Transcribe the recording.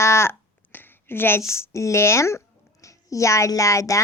Ziyaretli yerlerden.